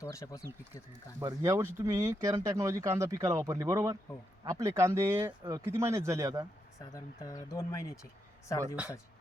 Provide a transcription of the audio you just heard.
वर्षापासून पीक घेतो मी कांदा. बरं, या वर्षी तुम्ही कॅरन टेक्नॉलॉजी कांदा पिकाला वापरली, बरोबर? हो. आपले कांदे किती महिन्यात झाले आता? साधारणतः 2 महिन्याचे, 60 दिवसाचे.